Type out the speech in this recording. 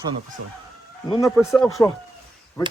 Що написав? Ну, написав, що.